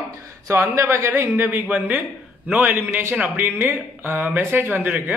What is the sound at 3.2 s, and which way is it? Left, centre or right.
Speech, right.